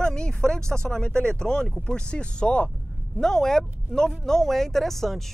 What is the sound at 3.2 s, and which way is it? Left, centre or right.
Speech, centre.